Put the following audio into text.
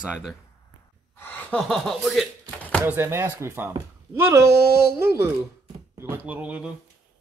Side there. Oh, look it. That was that mask we found. Little Lulu. You like little Lulu?